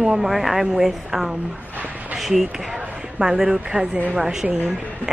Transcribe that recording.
Walmart, I'm with Sheik, my little cousin Rasheem,